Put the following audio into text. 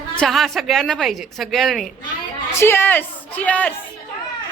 चहा सगळ्यांना पाहिजे, सगळ्यांनी. Cheers, cheers.